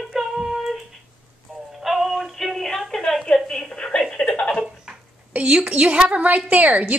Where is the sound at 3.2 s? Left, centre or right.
Centre.